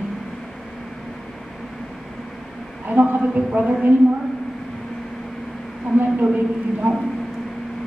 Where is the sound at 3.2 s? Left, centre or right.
Right.